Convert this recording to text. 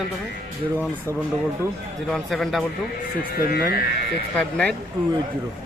01722 01722 659 659 280।